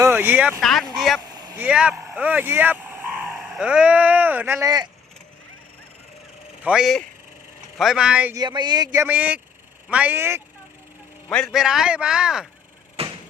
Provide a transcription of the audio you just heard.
เหยียบ ดัน เหยียบ เหยียบ เหยียบ นั่นแหละ ถอย ถอยมา เหยียบมาอีก เหยียบมาอีก มาอีก ไม่เป็นไร มา